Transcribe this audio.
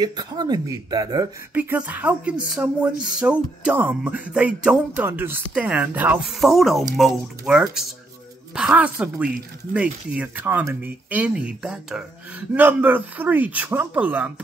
Economy better, because how can someone so dumb they don't understand how photo mode works possibly make the economy any better? Number three, Trumpalump.